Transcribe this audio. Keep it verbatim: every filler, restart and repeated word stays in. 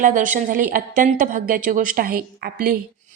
दर्शन झाले, अत्यंत भाग्याची गोष्ट आहे आपली.